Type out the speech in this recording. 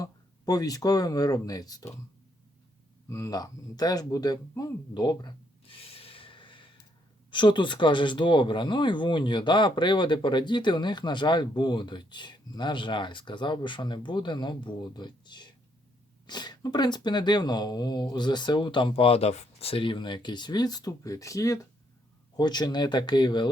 По військовим виробництвам. Да, теж буде, ну, добре. Що тут скажеш, добре? Ну і Вуньо, да, приводи порадіти у них, на жаль, будуть. На жаль, сказав би, що не буде, но будуть. Ну, в принципі, не дивно, у ЗСУ там падав все рівно якийсь відступ, відхід, хоч і не такий великий.